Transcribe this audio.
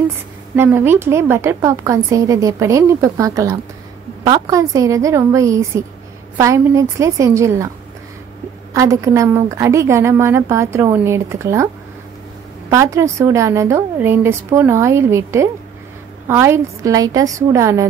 நம்ம வீட்டிலே butter popcorn செய்கிறது எப்படின்னு இப்போ பார்க்கலாம். பாப்கார்ன் செய்கிறது ரொம்ப ஈஸி, 5 மினிட்ஸ்லேயே செஞ்சிடலாம். அதுக்கு நம்ம அடி கனமான பாத்திரம் ஒன்று எடுத்துக்கலாம். பாத்திரம் சூடானதும் 2 ஸ்பூன் ஆயில் விட்டு, ஆயில் லைட்டாக சூடானதும்.